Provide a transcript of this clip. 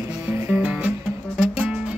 (no speech)